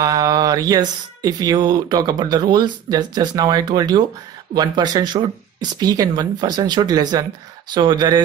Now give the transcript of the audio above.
Yes, if you talk about the rules, just now I told you, one person should speak and one person should listen. So there.